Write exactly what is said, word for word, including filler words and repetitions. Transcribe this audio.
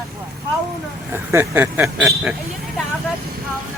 খাও না। এই জন্য রাগ আছে, খাও না।